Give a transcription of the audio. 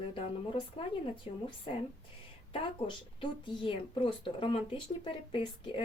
У даному розкладі на цьому все. Також тут є просто романтичні переписки.